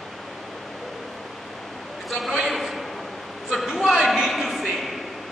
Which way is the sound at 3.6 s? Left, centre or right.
Centre.